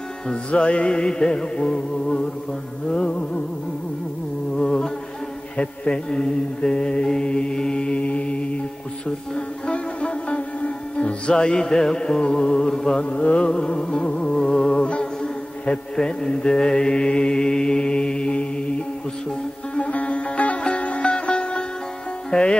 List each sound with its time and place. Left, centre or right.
0.3 s mantra: left
4.6 s mantra: centre
9.7 s music: left
11.3 s music: centre
13.1 s music: left
13.5 s mantra: centre
14.8 s humming: left
16.0 s mantra: centre
19.7 s music: left